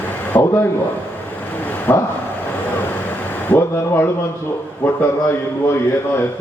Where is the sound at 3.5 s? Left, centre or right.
Left.